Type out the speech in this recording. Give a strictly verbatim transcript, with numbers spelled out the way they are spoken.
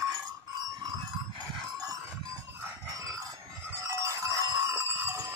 (no speech)